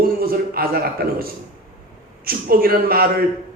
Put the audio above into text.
모든 것을 앗아갔다는 것입니다. 축복이라는 말을.